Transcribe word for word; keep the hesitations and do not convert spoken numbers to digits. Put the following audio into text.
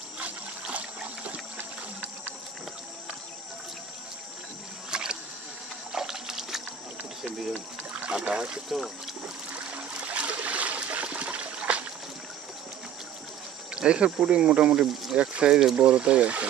এইখানে পুরি মোটামুটি এক সাইজের বড়টাই আছে।